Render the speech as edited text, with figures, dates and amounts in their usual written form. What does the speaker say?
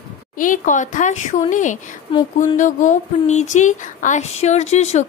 এ কথা শুনে মুকুন্দ গোপ নিজেই আশ্চর্যচকিত।